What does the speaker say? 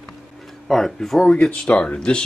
Alright, before we get started, this